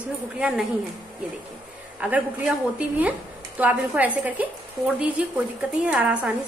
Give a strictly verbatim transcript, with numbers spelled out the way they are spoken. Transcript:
इसमें गुठलियां नहीं है। ये देखिए, अगर गुठलियां होती भी हैं तो आप इनको ऐसे करके फोड़ दीजिए, कोई दिक्कत नहीं है, आसानी।